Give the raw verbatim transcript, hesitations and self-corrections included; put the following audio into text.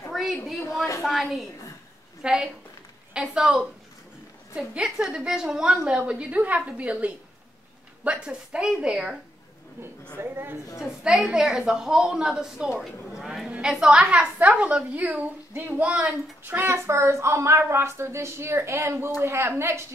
Three D one signees, okay? And so to get to Division One level, you do have to be elite. But to stay there, to stay there is a whole nother story. And so I have several of you D one transfers on my roster this year and will have next year.